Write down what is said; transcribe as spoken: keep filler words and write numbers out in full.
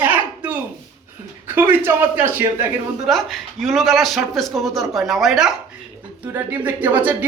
একদম খুবই চমৎকার শেপ দেখেন বন্ধুরা, yellow colour short face কবুতর কয় না ভাই এটা? দুটা ডিম দেখতে পাচ্ছেন।